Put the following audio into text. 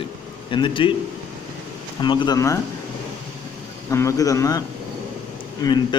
എന്നിട്ട് നമുക്ക് തന്ന മിൻ.